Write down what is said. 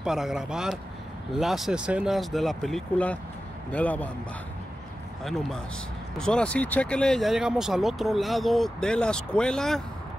Para grabar las escenas de la película de La Bamba. Ahí nomás. Pues ahora sí, chéquenle, ya llegamos al otro lado de la escuela.